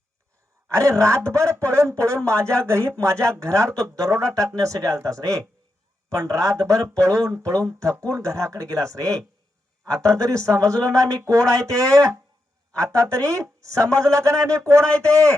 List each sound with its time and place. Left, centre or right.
0.7 s speech: right